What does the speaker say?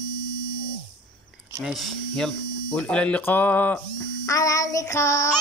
ماشي، يلا قول إلى اللقاء. على اللقاء.